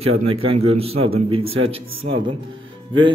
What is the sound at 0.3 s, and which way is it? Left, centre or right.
A man's voice, right.